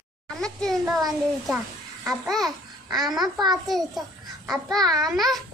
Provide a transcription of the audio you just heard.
ஆமை திரும்ப வந்துருச்சா. அப்ப ஆமை பார்த்துருச்சா. அப்ப ஆமை.